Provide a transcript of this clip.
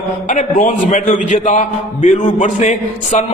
અને bronze medal વિજેતા બેલુર બર્ડ્સને સન્માન.